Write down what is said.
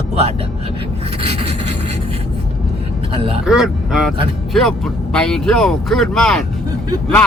บาดอะ นั่นละ ขึ้น เที่ยวไปเที่ยวขึ้นมา